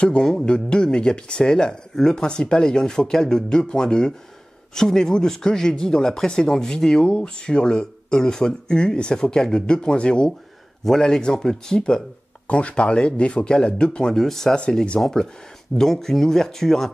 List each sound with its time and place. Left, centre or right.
0.0 s speech: centre